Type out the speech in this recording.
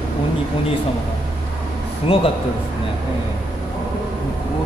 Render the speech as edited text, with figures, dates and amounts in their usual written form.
お兄様がすごかったですね。